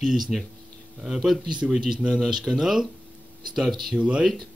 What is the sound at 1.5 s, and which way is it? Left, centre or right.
Speech, centre.